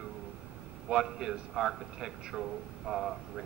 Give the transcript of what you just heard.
What his architectural